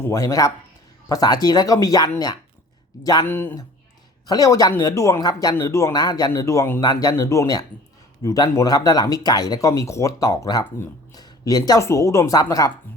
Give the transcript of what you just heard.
หัวเห็นไหมครับ ภาษาจีนแล้วก็มียันเนี่ย ยัน เขาเรียกว่ายันเหนือดวงนะครับ ยันเหนือดวงนะ ยันเหนือดวงนันยันเหนือดวงเนี่ย อยู่ด้านบนนะครับ ด้านหลังมีไก่แล้วก็มีโค้ดตอกนะครับ เหรียญเจ้าสัวอุดมทรัพย์นะครับ